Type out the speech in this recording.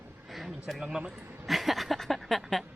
Minsan lang naman.